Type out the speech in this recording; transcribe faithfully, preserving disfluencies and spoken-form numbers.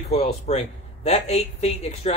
Recoil spring. That eight feet extract.